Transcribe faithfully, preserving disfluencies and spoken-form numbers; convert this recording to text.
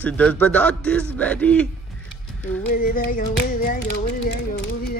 Does, but not this many.